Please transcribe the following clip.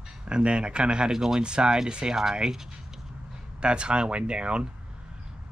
And then I kind of had to go inside to say hi. That's how I went down.